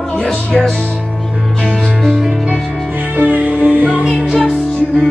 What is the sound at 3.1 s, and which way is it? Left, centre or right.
Music, right.